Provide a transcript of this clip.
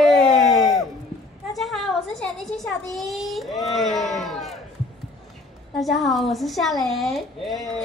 大家好，我是冼迪琦小迪。大家好，我是夏蕾。